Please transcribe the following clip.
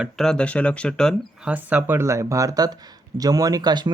18 दशलक्ष टन हा सापडला आहे. भारतात जम्मू आणि काश्मीर.